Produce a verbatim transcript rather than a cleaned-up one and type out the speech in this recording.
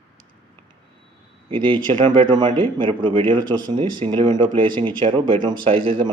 ఇది children bedroom అండి. మీరు ఇప్పుడు వీడియోలో చూస్తుంది. Single window placing ఇచ్చారు. బెడ్రూమ్ సైజ్ అయితే.